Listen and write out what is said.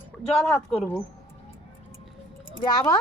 জল হাত করব, দিয়ে আবার।